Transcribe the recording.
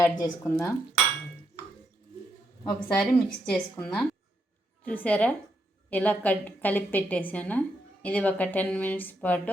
Add చేసుకుందాం. ఒకసారి mix చేసుకుందాం. చూసారా, ఇలా కలిపి పెట్టేసాను. ఇది ఒక 10 మినిట్స్ పాటు.